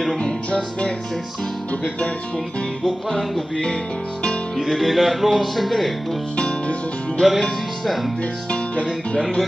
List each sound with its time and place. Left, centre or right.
0.2 s music: left
2.8 s music: centre
4.6 s speech: centre
6.3 s music: left